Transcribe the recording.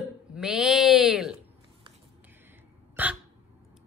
Male. P.